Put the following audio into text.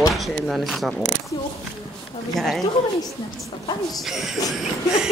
Bordje en dan is het aan ons. Ja, hè? Toch wel eens naar het stadhuis.